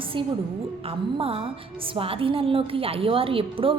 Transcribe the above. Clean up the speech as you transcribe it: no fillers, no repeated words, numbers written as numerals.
శివుడు అమ్మ స్వాధీనంలోకి అయ్యవారు ఎప్పుడో.